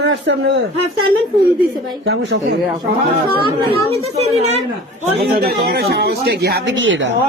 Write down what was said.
হ্যাঁ, chairman phone দিছে ভাই। আমি তো চিনি না। সাহসটা কি হাতে কি এটা?